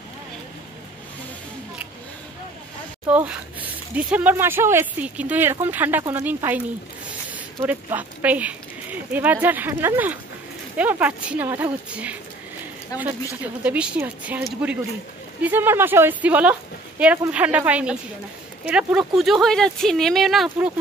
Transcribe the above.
তো ডিসেম্বর মাসেও এসছি, কিন্তু এরকম ঠান্ডা কোনোদিন পাইনি। ওরে বাপরে, এবার যা ঠান্ডা না, এবার পাচ্ছি না, মাথা ঘুরছে। সত্যি কথা বলতে বৃষ্টি হচ্ছে আর গুড়ি গুড়ি। ডিসেম্বর মাসেও এসছি বলো, এরকম ঠান্ডা পাইনি। এটা পুরো কুজো হয়ে যাচ্ছি নেমে না, পুরো।